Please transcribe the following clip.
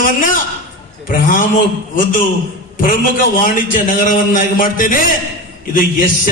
ಒಂದು ಪ್ರಮುಖ ವಾಣಿಜ್ಯ ನಗರವನ್ನಾಗಿ ಮಾಡ್ತೇನೆ. ಇದು.